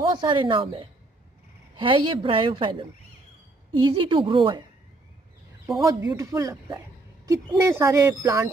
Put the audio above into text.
बहुत सारे नाम है ये Bryophyllum, easy to grow है, बहुत ब्यूटीफुल लगता है। कितने सारे प्लांट्स।